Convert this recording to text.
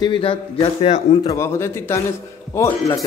Actividad, ya sea un trabajo de titanes o la que.